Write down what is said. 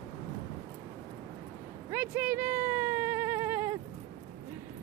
Red Seamus!